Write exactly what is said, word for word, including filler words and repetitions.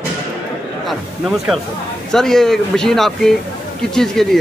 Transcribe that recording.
नमस्कार sir. Sir, ये machine आपकी किस चीज़ के लिए?